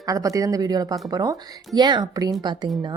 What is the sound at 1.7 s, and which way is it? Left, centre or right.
Speech, right.